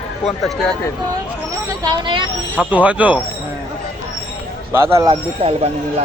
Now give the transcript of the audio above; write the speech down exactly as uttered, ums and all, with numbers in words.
পঞ্চাশ টাকা কেজি। ছাতু হয় তো? বাজার লাগবে, চাল বানিয়ে।